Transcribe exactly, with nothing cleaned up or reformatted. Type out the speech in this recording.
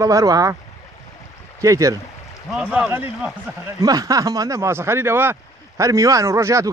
هەروەها کێی تر؟ ما ما ماسە خەلیل ئەوە هەر میوان و ڕۆژ هات.